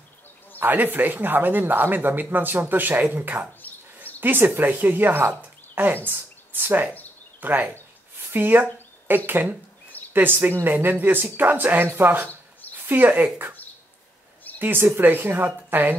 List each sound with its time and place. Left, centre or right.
0.6 s speech: right
3.6 s a sound: left
4.0 s bird: right
4.6 s speech: right
14.6 s speech: right